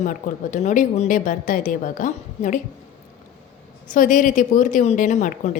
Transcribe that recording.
ಮಾಡ್ಕೊಳ್ಬೋದು. ನೋಡಿ, ಉಂಡೆ ಬರ್ತಾ ಇದೆ ಇವಾಗ ನೋಡಿ. ಸೊ ಇದೇ ರೀತಿ ಪೂರ್ತಿ ಉಂಡೆನ ಮಾಡ್ಕೊಂಡಿದ್ದೀನಿ.